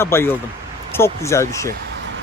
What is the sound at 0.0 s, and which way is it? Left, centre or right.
Speech, centre.